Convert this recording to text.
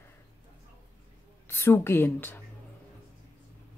Zugehend.